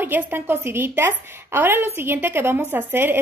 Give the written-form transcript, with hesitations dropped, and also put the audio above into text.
Ya están cociditas. Ahora lo siguiente que vamos a hacer es